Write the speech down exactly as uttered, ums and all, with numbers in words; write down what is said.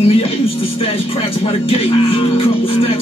Me, I used to stash cracks by the gate. A couple stacks.